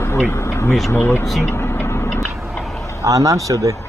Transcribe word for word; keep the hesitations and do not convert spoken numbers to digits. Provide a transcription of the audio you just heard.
Ой, ми ж молодці. А нам сюди.